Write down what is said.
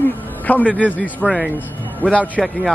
Come to Disney Springs without checking out.